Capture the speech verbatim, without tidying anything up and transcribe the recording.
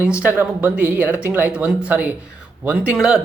ಇನ್ಸ್ಟಾಗ್ರಾಮಿಗೆ ಬಂದು ಎರಡು ತಿಂಗಳಾಯ್ತು, ಒಂದು ಸಾರಿ ಒಂದು ತಿಂಗಳ.